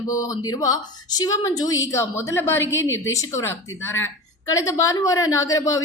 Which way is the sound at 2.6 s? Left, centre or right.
Left.